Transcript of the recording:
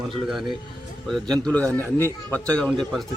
మనుషులు కానీ జంతువులు కానీ అన్నీ పచ్చగా ఉండే పరిస్థితి.